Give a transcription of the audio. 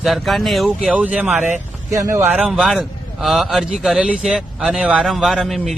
સરકારને એવું કહેવું છે મારે કે અમે વારંવાર અરજી કરેલી છે અને વારંવાર અમે.